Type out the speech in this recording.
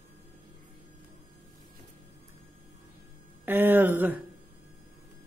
R.